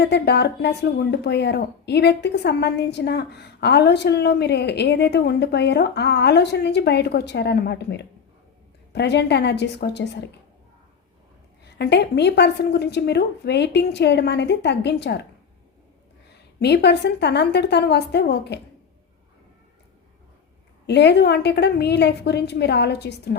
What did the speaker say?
ఏదైతే డార్క్నెస్లో ఉండిపోయారో, ఈ వ్యక్తికి సంబంధించిన ఆలోచనలో మీరు ఏదైతే ఉండిపోయారో ఆ ఆలోచన నుంచి బయటకు వచ్చారనమాట మీరు ప్రజెంట్ ఎనర్జీస్కి వచ్చేసరికి. అంటే మీ పర్సన్ గురించి మీరు వెయిటింగ్ చేయడం అనేది తగ్గించారు. మీ పర్సన్ తనంతట తను వస్తే ఓకే, లేదు అంటే ఇక్కడ మీ లైఫ్ గురించి మీరు ఆలోచిస్తున్నారు.